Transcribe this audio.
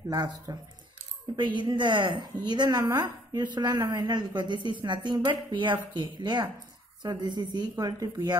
Last term. இப்போ இதை நம்ம யூஸ்ஃபுல்லாக நம்ம என்ன எழுதிக்கோ? This is nothing but P of k, இல்லையா? So this is equal to P.